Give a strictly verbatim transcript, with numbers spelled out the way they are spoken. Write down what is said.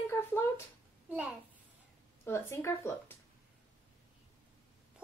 Sink or float? Less. Will it sink or float?